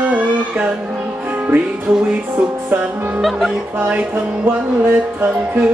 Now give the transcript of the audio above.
กัน รีทวีตสุขสันต์รีพลายทั้งวันและทั้งคื